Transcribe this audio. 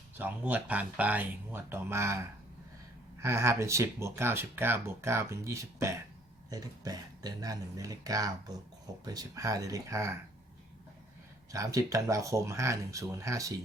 2 งวดผ่านไป งวดต่อมา 5 5 เป็น 10 บวก 9 19 บวก 9 เป็น 28 ได้เลข 8 เดินหน้า 1 ได้เลข 9 บวก 6 เป็น 15 ได้เลข 5 30 ธันวาคม 510 54